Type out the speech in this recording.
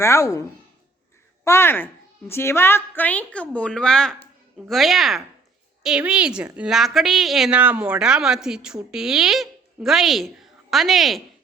કરાવું. પણ જેવા કંઈક બોલવા ગયા એવી જ લાકડી એના મોઢામાંથી છૂટી ગઈ અને.